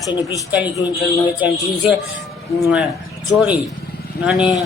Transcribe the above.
845 ક્વિન્ટલનું વેચાણ થયું છે. ચોરી અને.